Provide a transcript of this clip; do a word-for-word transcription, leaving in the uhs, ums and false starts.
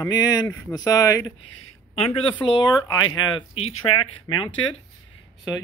Come in from the side. Under the floor, I have E-Track mounted, so